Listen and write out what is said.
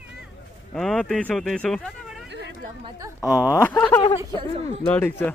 अँ, त्यहीँ छौ, त्यहीँ छौ। अँ, ल ठिक छ।